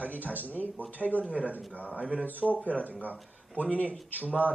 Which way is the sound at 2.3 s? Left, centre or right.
Left.